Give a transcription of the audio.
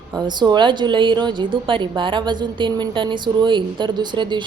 16 जुलै रोजी दुपारी 12 वाजून 3 मिनिटांनी सुरू होईल, तर दुसऱ्या दिवशी.